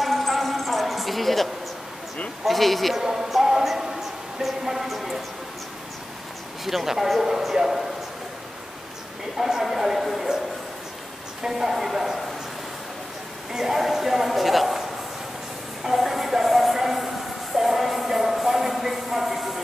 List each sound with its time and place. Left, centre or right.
0.0 s a sound: centre
2.4 s speech: centre
3.0 s speech: centre
6.6 s a man's voice: centre
9.4 s a man's voice: centre
11.4 s a man's voice: centre
13.5 s speech: centre
15.8 s a sound: centre